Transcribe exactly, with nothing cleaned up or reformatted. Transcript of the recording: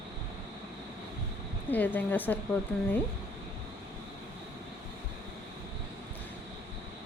ఈ విధంగా సరిపోతుంది.